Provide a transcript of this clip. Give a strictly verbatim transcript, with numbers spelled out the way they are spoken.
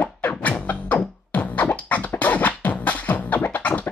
(no speech)